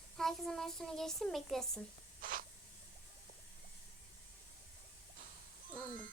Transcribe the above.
Herkes hemen üstüne geçsin, beklesin. Ben de.